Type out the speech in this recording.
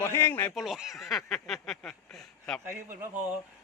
บ่แห้งไหนปะหลวง ครับ ใครที่เปิดมาผ่อ